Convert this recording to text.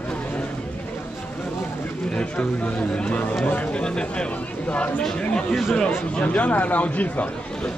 J'aime bien la en jeans là.